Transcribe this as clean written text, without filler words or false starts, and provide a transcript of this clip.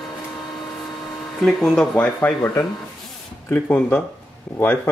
Click on the Wi-Fi button. Click on the Wi-Fi.